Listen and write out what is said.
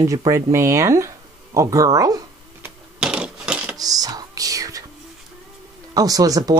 Gingerbread man or girl. So cute. Oh, so it's a boy.